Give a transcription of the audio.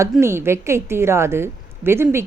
அக்னி வெக்கை தீராது வெதும்பிக்.